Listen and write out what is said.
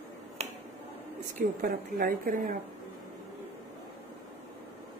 इसके ऊपर अप्लाई करें आप।